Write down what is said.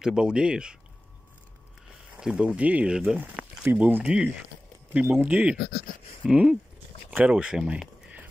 Ты балдеешь? Ты балдеешь, да? Ты балдеешь? Ты балдеешь? М? Хорошие мои.